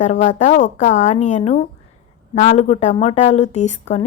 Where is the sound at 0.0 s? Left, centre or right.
Left.